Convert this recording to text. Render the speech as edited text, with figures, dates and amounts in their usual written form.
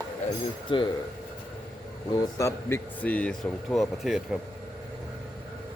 แอร์เจอร์ โลตัสบิ๊กซีส่งทั่วประเทศครับ